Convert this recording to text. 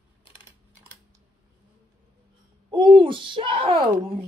Oeh, zo.